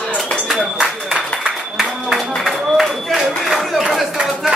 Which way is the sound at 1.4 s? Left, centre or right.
Centre.